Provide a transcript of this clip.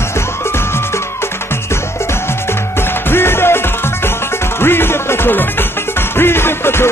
Read them. Read them, Katola. Read them, Katola.